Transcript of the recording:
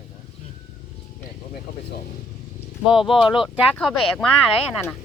แม่นบ่แม่นเขาไปสอบ บ่ บ่ รถจักรเขาแบกมาได้อันนั้นน่ะ.